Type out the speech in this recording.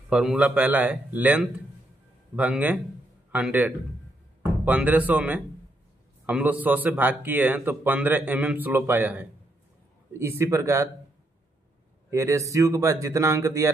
Formula पहला है length भंगे 100। 1500 में हम लोग 100 से भाग किए हैं तो 15 mm स्लोप आया है। इसी प्रकार ये रेशियो के बाद जितना अंक दिया।